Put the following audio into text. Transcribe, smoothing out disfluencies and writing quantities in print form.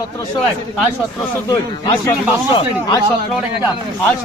1701, আয় 1702, আয় 1700, আয় 17 টাকা, আয়।